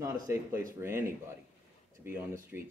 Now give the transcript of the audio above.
Not a safe place for anybody to be on the streets.